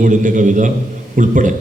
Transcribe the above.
കവിത ഉൾപ്പെടെ.